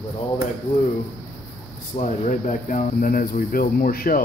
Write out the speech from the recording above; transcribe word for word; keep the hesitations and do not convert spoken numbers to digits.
Let all that glue slide right back down, and then as we build more shelves,